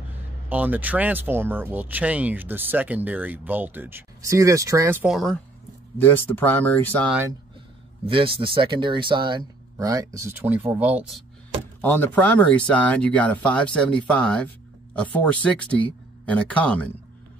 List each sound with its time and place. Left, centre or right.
0.5 s speech: centre
8.0 s speech: right; by 11.2 s centre
11.8 s speech: centre